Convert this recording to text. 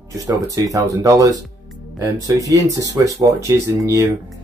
Just over $2,000. So if you're into Swiss watches and you